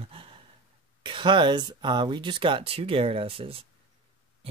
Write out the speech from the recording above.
Because we just got two Gyaradoses.